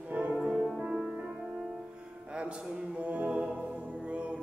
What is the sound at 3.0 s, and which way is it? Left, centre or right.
Music, right.